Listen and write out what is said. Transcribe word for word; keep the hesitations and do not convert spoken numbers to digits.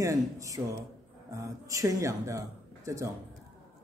所呃圈养的这种。